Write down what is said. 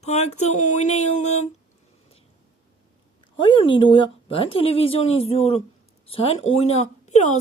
Parkta oynayalım. Hayır Niloya, ben televizyon izliyorum. Sen oyna biraz.